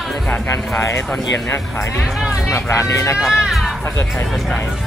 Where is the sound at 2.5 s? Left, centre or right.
Left.